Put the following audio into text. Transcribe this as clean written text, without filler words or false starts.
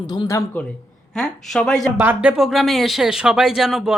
ধুমধাম করে। হ্যাঁ, সবাই বার্থডে প্রোগ্রামে এসে সবাই যেন।